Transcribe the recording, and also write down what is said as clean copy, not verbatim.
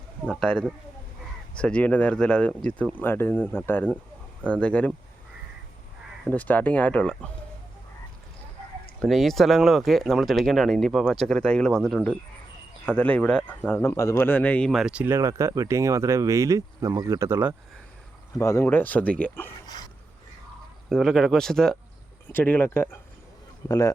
നട്ടായിരുന്നു. സജീവിന്റെ നേരത്തിൽ അത് ജിത്തും ആയിട്ട് നിന്ന് നട്ടായിരുന്നു. അതെന്തൊക്കെയാലും അതിന്റെ സ്റ്റാർട്ടിങ് ആയിട്ടുള്ള. പിന്നെ ഈ സ്ഥലങ്ങളൊക്കെ നമ്മൾ തെളിക്കേണ്ടതാണ്. ഇനിയിപ്പോൾ പച്ചക്കറി തൈകൾ വന്നിട്ടുണ്ട്, അതെല്ലാം ഇവിടെ നടണം. അതുപോലെ തന്നെ ഈ മരച്ചില്ലകളൊക്കെ വെട്ടിയെങ്കിൽ മാത്രമേ വെയിൽ നമുക്ക് കിട്ടത്തുള്ളൂ. അപ്പോൾ അതും കൂടെ ശ്രദ്ധിക്കുക. അതുപോലെ കിഴക്ക് വശത്തെ ചെടികളൊക്കെ നല്ല.